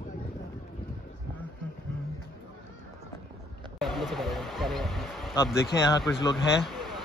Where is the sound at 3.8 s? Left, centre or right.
Centre.